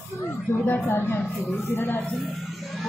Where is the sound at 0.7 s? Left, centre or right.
Left.